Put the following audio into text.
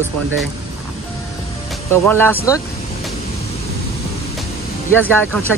One day. But one last look. You guys gotta come check.